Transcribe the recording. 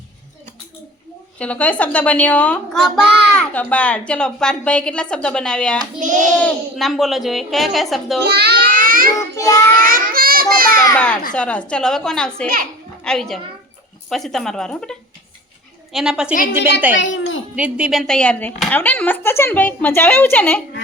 ચલો, કયો શબ્દ બન્યો? કબાટ. કબાટ. ચલો, પાર્થભાઈ કેટલા શબ્દ બનાવ્યા? બે. નામ બોલો જોઈએ, કયા કયા શબ્દો? રૂપિયા. કબાટ. સરસ. ચલો, હવે કોણ આવશે? આવી જાઓ, પછી તમારો વારો હો બેટા. એના પછી રિદ્ધિબેન તૈયાર. રિદ્ધિબેન તૈયાર રે. આવડે ને? મસ્ત છે ને ભાઈ? મજા આવે એવું છે ને?